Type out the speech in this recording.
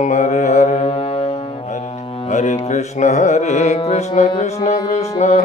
Hare Hare. Hare Krishna Hare Krishna Krishna Krishna.